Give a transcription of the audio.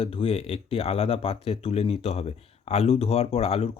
ধুয়ে একটি আলাদা পাত্রে তুলে নিতে হবে। আলু ধোয়ার পর আলুর।